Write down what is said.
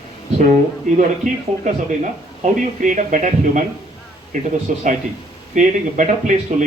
So இதோட key focus அப்படின்னா, how do you create a better human into the society, creating a better place to live.